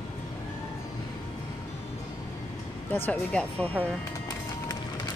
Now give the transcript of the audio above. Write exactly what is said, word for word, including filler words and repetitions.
That's what we got for her.